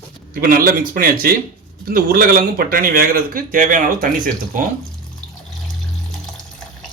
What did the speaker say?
இப்போ நல்லா மிக்ஸ் பண்ணியாச்சு. இந்த உருளைக்கிழங்கும் பட்டாணி வேகிறதுக்கு தேவையான அளவு தண்ணி சேர்த்துப்போம்.